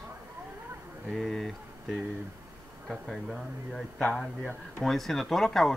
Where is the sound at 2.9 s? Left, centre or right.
Centre.